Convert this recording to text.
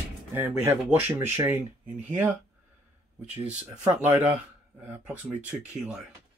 And we have a washing machine in here, which is a front loader, approximately 2 kilo.